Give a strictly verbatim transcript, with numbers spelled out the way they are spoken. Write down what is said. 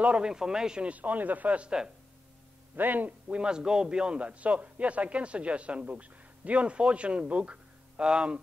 Lot of information is only the first step. Then we must go beyond that. So yes, I can suggest some books. Dion Fortune book, um,